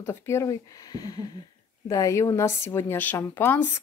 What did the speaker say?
Кто-то в первый. Да, и у нас сегодня шампанское.